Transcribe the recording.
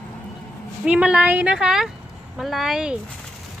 มีมาลัยนะคะ มาลัย